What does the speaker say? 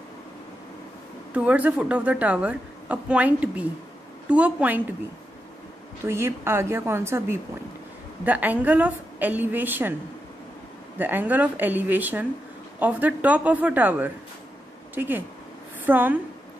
Towards the foot of the tower a point B, to a point B. तो ये आ गया कौन सा, B point. The angle of elevation of the top of a tower, ठीक है, from